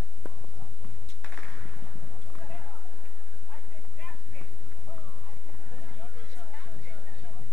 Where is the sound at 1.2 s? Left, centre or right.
Centre.